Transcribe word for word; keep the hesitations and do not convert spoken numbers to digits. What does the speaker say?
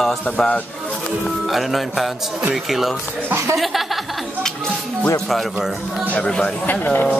Lost about, I don't know in pounds, three kilos. We are proud of her, everybody. Hello.